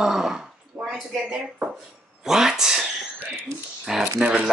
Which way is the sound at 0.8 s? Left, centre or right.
Right.